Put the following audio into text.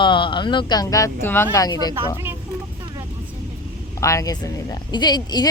압록강과 두만강이 됐고. 나중에 큰 목소리로 다시 해드릴게요. 알겠습니다. 이제.